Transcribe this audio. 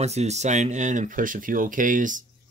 Once you sign in and push a few OKs,